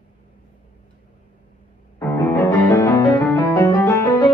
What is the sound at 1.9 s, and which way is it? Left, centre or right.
Music, centre.